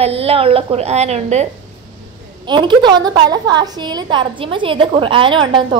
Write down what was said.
എല്ലാം ഉള്ള ഖുർആനുണ്ട്. എനിക്ക് തോന്നുന്നു പല ഭാഷയിൽ തർജിമ ചെയ്ത ഖുർആനും ഉണ്ടെന്ന് തോന്നുന്നു.